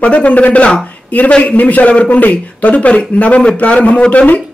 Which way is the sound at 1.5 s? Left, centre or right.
Left.